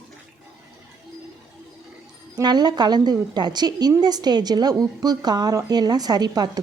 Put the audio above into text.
நல்லா கலந்து விட்டாச்சு. இந்த ஸ்டேஜில் உப்பு காரம் எல்லாம் சரி பார்த்து.